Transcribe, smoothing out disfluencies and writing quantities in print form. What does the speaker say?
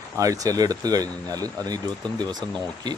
ആഴ്ചയിൽ എടുത്തു കഴിഞ്ഞ് കഴിഞ്ഞാൽ അതിന് 21 ദിവസം നോക്കി.